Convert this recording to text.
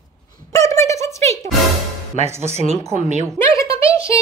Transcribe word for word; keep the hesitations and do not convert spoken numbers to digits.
Pronto, mãe, tô satisfeito. Mas você nem comeu. Não, já tô bem cheio.